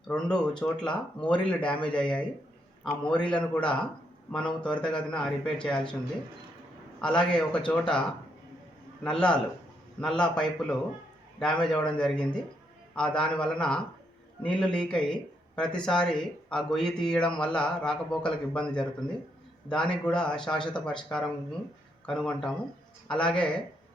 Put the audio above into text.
రెండు చోట్ల మోరీలు డ్యామేజ్ అయ్యాయి. ఆ మోరీలను కూడా మనం త్వరితగతిన రిపేర్ చేయాల్సి ఉంది. అలాగే ఒక చోట నల్లా పైపులు డ్యామేజ్ అవ్వడం జరిగింది. దాని వలన నీళ్లు లీక్ అయ్యి ప్రతిసారి ఆ గొయ్యి తీయడం వల్ల రాకపోకలకు ఇబ్బంది జరుగుతుంది. దానికి కూడా శాశ్వత పరిష్కారం కనుగొంటాము. అలాగే.